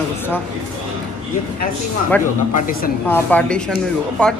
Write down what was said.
कुछ था। ये तो ऐसे ही वहाँ भी होगा पार्टीशन में। हाँ पार्टीशन में भी होगा।